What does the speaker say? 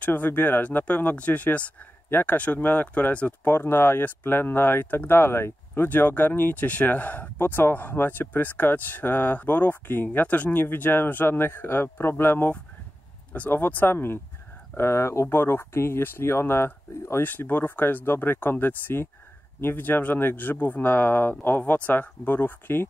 Czym wybierać. Na pewno gdzieś jest jakaś odmiana, która jest odporna, jest plenna i tak dalej. Ludzie, ogarnijcie się, po co macie pryskać borówki? Ja też nie widziałem żadnych problemów z owocami u borówki, jeśli borówka jest w dobrej kondycji. Nie widziałem żadnych grzybów na owocach borówki.